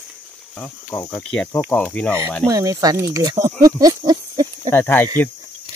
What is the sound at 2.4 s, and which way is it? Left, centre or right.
Speech, right.